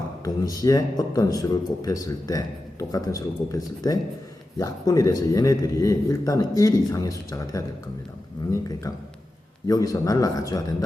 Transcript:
동시에 어떤 수를 곱했을 때, 똑같은 수를 곱했을 때 약분이 돼서 얘네들이 일단은 1 이상의 숫자가 돼야 될 겁니다. 그러니까 여기서 날라가줘야 된다.